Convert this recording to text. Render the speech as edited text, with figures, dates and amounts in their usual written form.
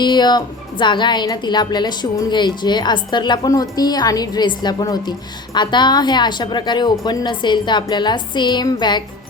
जागा आहे ना, तिला आपल्याला शिवून घ्यायची आहे. अस्तरला पण होती आणि ड्रेसला पण होती. आता हे अशा प्रकारे ओपन नसेल तर आपल्याला सेम बॅक.